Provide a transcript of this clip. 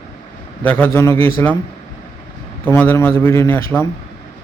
দেখার জন্য গিয়েছিলাম, তোমাদের মাঝে ভিডিও নিয়ে আসলাম।